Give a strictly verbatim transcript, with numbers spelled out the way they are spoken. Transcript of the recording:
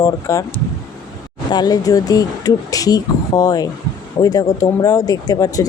দরকার, তাহলে যদি একটু ঠিক হয়। ওই দেখো, তোমরাও দেখতে পাচ্ছ।